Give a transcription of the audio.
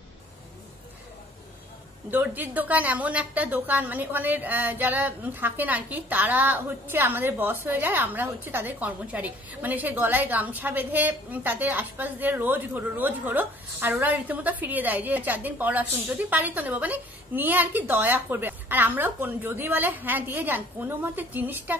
দর্জির দোকান এমন একটা দোকান, মানে ওখানে যারা থাকেন আর কি, তারা হচ্ছে আমাদের বস হয়ে যায়, আমরা হচ্ছে তাদের কর্মচারী। মানে সে গলায় গামছা বেঁধে তাদের আশপাশ দিয়ে রোজ ঘোরো রোজ ঘোরো, আর ওরা রীতিমতো ফিরিয়ে দেয় যে 4 দিন পর আসুন, যদি পারি তো নেবো, মানে নিয়ে আর কি দয়া করবে। আর আমরাও যদি বলে হ্যাঁ দিয়ে যান, কোনো মতে জিনিসটা।